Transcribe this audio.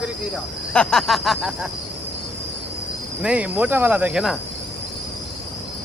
नहीं, मोटा वाला देखे ना।